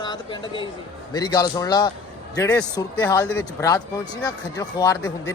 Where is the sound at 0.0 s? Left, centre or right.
Centre.